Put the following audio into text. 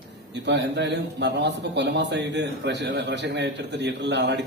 ഇപ്പൊ എന്തായാലും മരണമാസം ഇപ്പൊ കൊലമാസമായിട്ട് പ്രേക്ഷകനെ ഏറ്റെടുത്ത് തിയേറ്ററിൽ ആറാടി.